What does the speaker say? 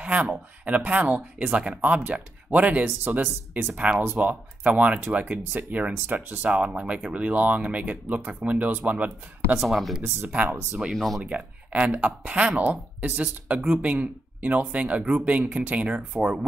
panel. And a panel is like an object. What it is, so this is a panel as well. If I wanted to, I could sit here and stretch this out and like make it really long and make it look like the Windows one, but that's not what I'm doing. This is a panel. This is what you normally get. And a panel is just a grouping, thing, a grouping container for